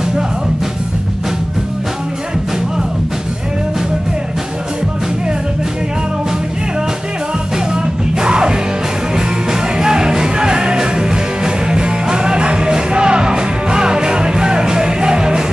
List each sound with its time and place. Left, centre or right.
7.7 s music: centre